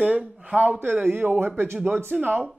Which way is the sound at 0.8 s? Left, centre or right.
Right.